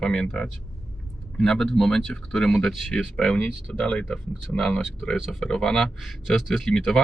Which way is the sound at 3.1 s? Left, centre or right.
Left.